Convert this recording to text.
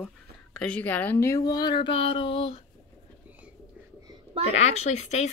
Because you got a new water bottle that actually stays.